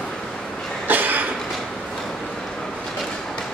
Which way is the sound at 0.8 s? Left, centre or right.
Right.